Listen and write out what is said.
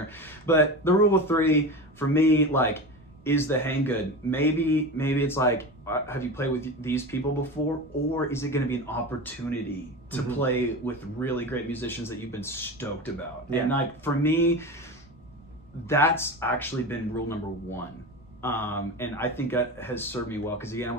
But the rule of three for me, like, is the hang good? Maybe it's like, have you played with these people before, or is it going to be an opportunity to play with really great musicians that you've been stoked about? And like for me, that's actually been rule number one. And I think that has served me well, because again,